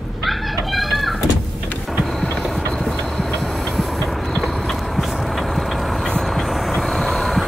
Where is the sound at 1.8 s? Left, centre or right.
Centre.